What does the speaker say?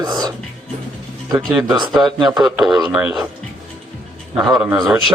Такий достатньо потужний. Гарне звучання.